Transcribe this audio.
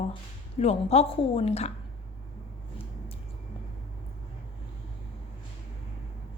หลวงพ่อคูณค่ะ